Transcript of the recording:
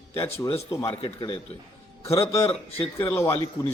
त्याच वेळेस तो मार्केटकडे येतोय. खरं तर शेतकऱ्याला वाली कुणी.